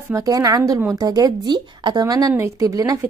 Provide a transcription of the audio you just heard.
في مكان عنده المنتجات دي أتمنى انه يكتب لنا في.